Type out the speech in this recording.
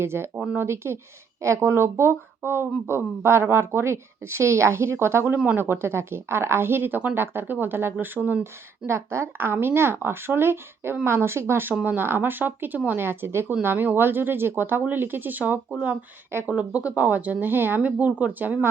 যায়। অন্যদিকে একলব্য বারবার করে সেই আহিরির কথাগুলো মনে করতে থাকে। আর আহিরি তখন ডাক্তারকে বলতে লাগলো, শুনুন ডাক্তার, আমি না আসলে মানসিক ভারসাম্য না, আমার সব কিছু মনে আছে। দেখুন না, আমি ওয়াল জুড়ে যে কথাগুলো লিখেছি সবগুলো একলব্যকে পাওয়ার জন্য। হ্যাঁ, আমি ভুল করছি, আমি।